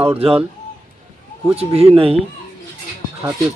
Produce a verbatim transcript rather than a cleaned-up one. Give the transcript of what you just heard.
और जल कुछ भी नहीं खाते।